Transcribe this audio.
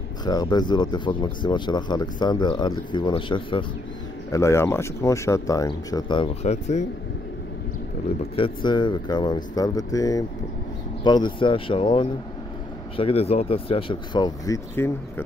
אחרי הרבה זולות יפות מקסימות של נחל אלכסנדר עד לכיוון השפך אל הים, משהו כמו שעתיים, שעתיים וחצי, תלוי בקצב וכמה מסתלבטים. פרדסי השרון, אפשר להגיד אזור התעשייה של כפר ויתקין.